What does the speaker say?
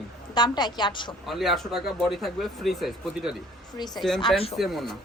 দামটা কি 800? অনলি 800 টাকা। বডি থাকবে free size প্রতিটারই। Free size. Same pant, same ওড়না।